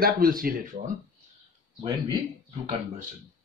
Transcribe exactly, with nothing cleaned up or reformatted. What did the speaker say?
That we'll see later on when we do conversion.